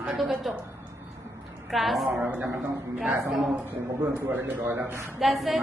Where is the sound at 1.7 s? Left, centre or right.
Centre.